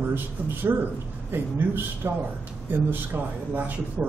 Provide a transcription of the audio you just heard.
Observed a new star in the sky. It lasted for